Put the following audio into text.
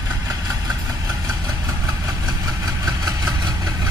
(no speech)